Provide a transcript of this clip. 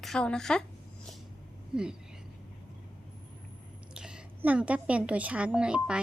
เข้านะคะ หลังจากเปลี่ยนตัวชาร์จใหม่ไป